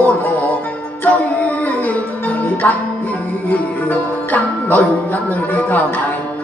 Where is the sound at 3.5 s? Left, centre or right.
Left.